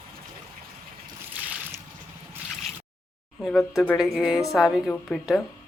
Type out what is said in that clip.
ಇವತ್ತು ಬೆಳಿಗ್ಗೆ ಸಾವಿಗೆ ಉಪ್ಪಿಟ್ಟು.